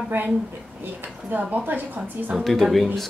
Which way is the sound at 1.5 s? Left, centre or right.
Right.